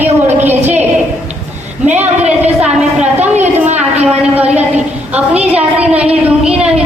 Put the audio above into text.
ઓળખીએ છે. મેં અંગ્રેજો સામે પ્રથમ યુદ્ધમાં આગેવાની કરી હતી. અપની ઝાંસી નહીં દૂંગી નહીં.